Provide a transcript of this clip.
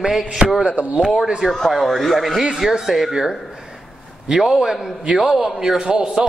Make sure that the Lord is your priority. I mean, He's your Savior. You owe Him your whole soul.